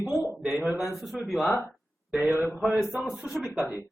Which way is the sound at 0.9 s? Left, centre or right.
Centre.